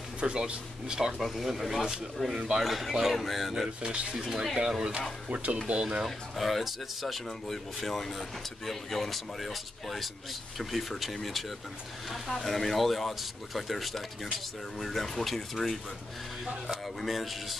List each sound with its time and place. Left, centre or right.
0.2 s speech: right
1.2 s speech: centre
3.8 s speech: right
5.3 s speech: right
5.7 s speech: right
6.0 s speech: centre
17.0 s speech: centre